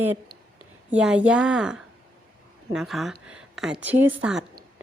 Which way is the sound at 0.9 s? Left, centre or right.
Centre.